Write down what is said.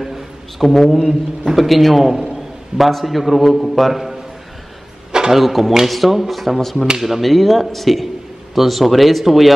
Pues como un pequeño base, yo creo que voy a ocupar algo como esto. Está más o menos de la medida, sí. Entonces sobre esto voy a